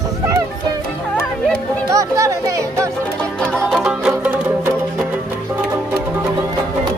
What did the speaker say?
دور دور هنايا، دور.